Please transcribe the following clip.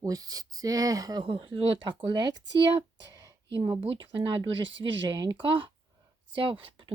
Ось це золота колекція. І, мабуть, вона дуже свіженька. Ця,